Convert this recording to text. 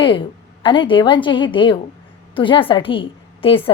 देव आणि देवांचेही देव तुझ्यासाठी ते.